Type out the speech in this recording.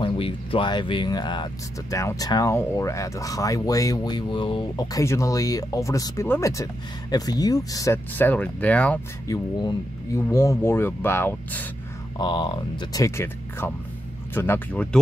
When we driving at the downtown or at the highway, we will occasionally over the speed limit. If you settle it down, you won't worry about the ticket come to knock your door.